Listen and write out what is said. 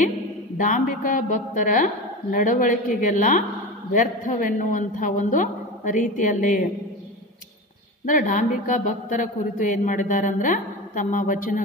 ಡಾಂಬಿಕ ಭಕ್ತರ ನಡವಳಿಕೆಗೆಲ್ಲ ವ್ಯರ್ಥವೆನ್ನುವಂಥ ಒಂದು ರೀತಿಯಲ್ಲಿ, ಅಂದರೆ ಡಾಂಬಿಕ ಭಕ್ತರ ಕುರಿತು ಏನು ಮಾಡಿದ್ದಾರೆ ಅಂದ್ರೆ ತಮ್ಮ ವಚನ.